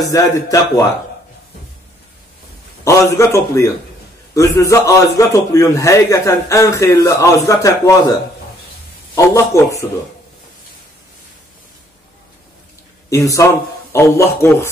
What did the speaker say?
Zədi təqva. Azuqə toplayın. Özünüzə azuqə toplayın. Həqiqətən ən xeyirli azuqə təqvadır. Allah qorxusudur. İnsan Allah qorxusu.